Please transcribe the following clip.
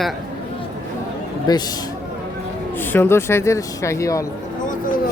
বেশ সুন্দর সাইজের শাহিওয়াল।